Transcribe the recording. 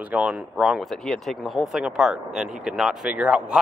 Was going wrong with it. He had taken the whole thing apart and he could not figure out why.